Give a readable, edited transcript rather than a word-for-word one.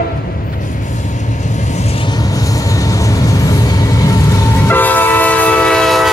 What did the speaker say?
(no speech)